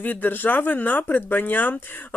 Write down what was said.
Від держави на придбання.